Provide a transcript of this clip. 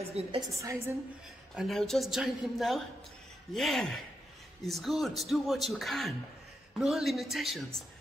Has been exercising and I'll just join him now. Yeah, it's good. Do what you can. No limitations.